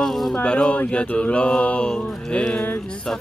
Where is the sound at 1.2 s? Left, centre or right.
Left.